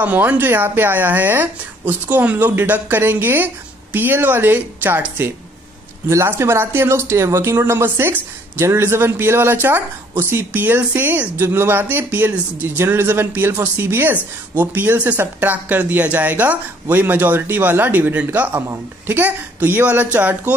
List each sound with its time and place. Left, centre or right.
0.0 s speech: right
6.0 s speech: right
6.3 s speech: right